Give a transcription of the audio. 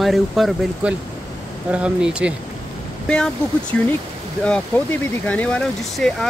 हमारे ऊपर बिल्कुल और हम नीचे। मैं आपको कुछ यूनिक पौधे भी दिखाने वाला हूँ जिससे आप।